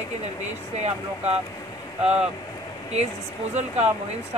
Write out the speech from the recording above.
के निर्देश से हम लोग का केस डिस्पोजल का मुहिम।